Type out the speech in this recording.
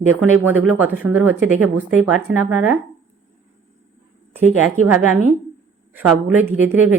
দেখুন এই বোঁদেগুলো কত সুন্দর হচ্ছে, দেখে বুঝতেই পারছেন আপনারা। ঠিক একইভাবে আমি সবগুলোই ধীরে ধীরে।